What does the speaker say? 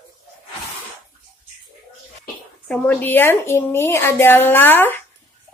Kemudian ini adalah